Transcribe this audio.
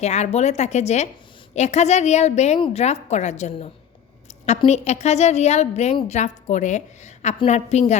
আর বলে থাকে যে 1000 Real bank draft করার জন্য। আপনি 1000 Real bank draft করে আপনার ফিঙ্গার।